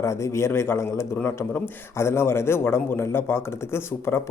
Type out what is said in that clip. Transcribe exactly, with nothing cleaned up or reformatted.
வராது. வியர்வை காலங்களில் துர்நாற்றம் வரும், அதெல்லாம் வராது. உடம்பு நல்லா பார்க்குறதுக்கு சூப்பராக.